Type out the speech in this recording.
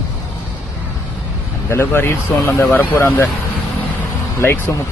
அந்த அளவுக்கு ரீல்ஸும் இல்லை, அந்த வரப்போகிற அந்த லைக்ஸும்.